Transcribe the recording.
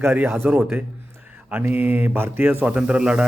हजर होते आणि भारतीय स्वातंत्र्य लढा.